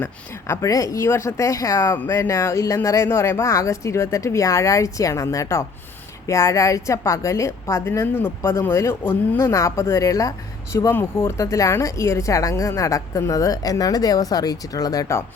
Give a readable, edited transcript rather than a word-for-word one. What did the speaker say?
അപ്പോൾ ഈ വർഷത്തെ പിന്നെ ഇല്ലംനിറയെന്ന് പറയുമ്പോൾ ആഗസ്റ്റ് 28 വ്യാഴാഴ്ചയാണ് അന്ന് കേട്ടോ. വ്യാഴാഴ്ച പകൽ 11:30 മുതൽ 1:40 വരെയുള്ള ശുഭമുഹൂർത്തത്തിലാണ് ഈ ഒരു ചടങ്ങ് നടക്കുന്നത് എന്നാണ് ദേവസ്വം അറിയിച്ചിട്ടുള്ളത് കേട്ടോ.